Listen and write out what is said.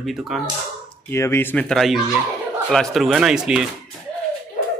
अभी दुकान ये अभी इसमें तराई हुई है, प्लास्टर हुआ है ना इसलिए।